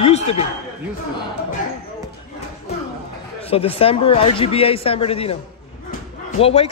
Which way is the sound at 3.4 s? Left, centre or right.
Centre.